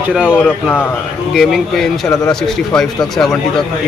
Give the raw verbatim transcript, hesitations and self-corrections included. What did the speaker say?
है और अपना गेमिंग पे इंशाअल्लाह ताला सिक्सटी फाइव तक, सेवेंटी तक।